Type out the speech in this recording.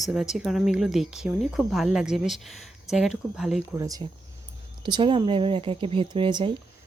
পারছি, কারণ আমি এগুলো দেখিও নি। খুব ভালো লাগছে, বেশ জায়গাটা খুব ভালোই করেছে। তো চলো আমরা এবার একে একে ভেতরে যাই।